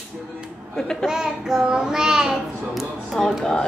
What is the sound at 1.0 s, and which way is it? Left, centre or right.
Child singing, centre.